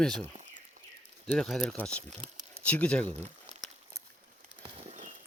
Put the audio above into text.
에서 내려가야 될 것 같습니다. 지그재그.